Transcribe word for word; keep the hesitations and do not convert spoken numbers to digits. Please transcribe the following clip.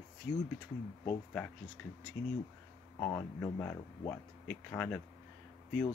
Feud between both factions continue on no matter what. It kind of feels